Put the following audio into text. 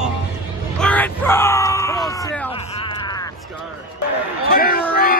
We're in front! Come on, South. Let's go.